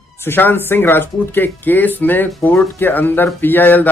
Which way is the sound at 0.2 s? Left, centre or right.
Centre.